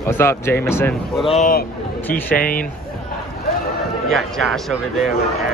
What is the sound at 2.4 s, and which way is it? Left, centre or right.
Speech, left.